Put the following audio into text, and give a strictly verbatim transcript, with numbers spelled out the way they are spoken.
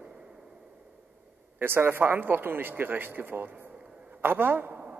Er ist seiner Verantwortung nicht gerecht geworden. Aber